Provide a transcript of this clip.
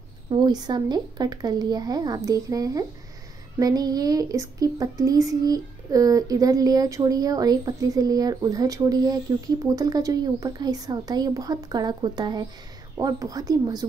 वो हिस्सा हमने कट कर लिया है। आप देख रहे हैं मैंने ये इसकी पतली सी इधर लेयर छोड़ी है और एक पतली सी लेयर उधर छोड़ी है, क्योंकि बोतल का जो ये ऊपर का हिस्सा होता है ये बहुत कड़क होता है और बहुत ही मजबूत।